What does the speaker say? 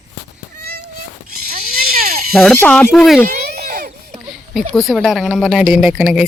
അവിടെ പാപ്പു വരും. മിക്കൂസ് ഇവിടെ ഇറങ്ങണം പറഞ്ഞ അടിയുണ്ടാക്കണ.